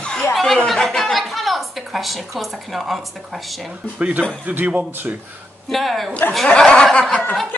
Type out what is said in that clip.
Yeah. No, I can answer the question. Of course I cannot answer the question. But you do you want to? No.